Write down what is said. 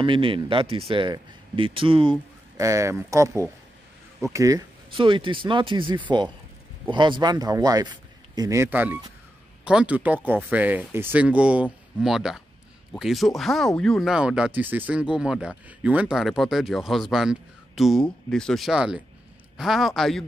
Coming in, that is the two couple. Okay, so it is not easy for husband and wife in Italy. Come to talk of a single mother. Okay, so how you now that is a single mother, you went and reported your husband to the sociale. How are you?